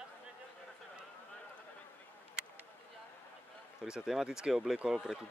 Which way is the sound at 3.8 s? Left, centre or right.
Centre.